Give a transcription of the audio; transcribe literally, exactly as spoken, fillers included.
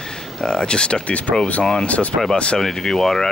Uh, I just stuck these probes on, so it's probably about seventy degree water.